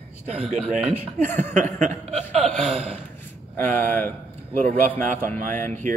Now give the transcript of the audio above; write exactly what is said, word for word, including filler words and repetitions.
Still in a good range. uh, little rough math on my end here.